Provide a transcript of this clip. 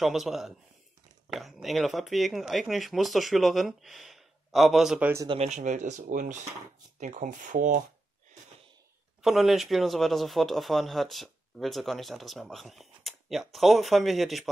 Schauen wir es mal an. Ja, ein Engel auf Abwägen, eigentlich Musterschülerin, aber sobald sie in der Menschenwelt ist und den Komfort von Online-Spielen und so weiter und so fort erfahren hat, will sie gar nichts anderes mehr machen. Ja, drauf haben wir hier die Sprache.